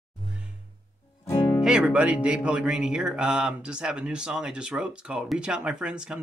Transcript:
Hey everybody, Dave Pellegrini here. Just have a new song I just wrote. It's called Reach Out My Friends, Come.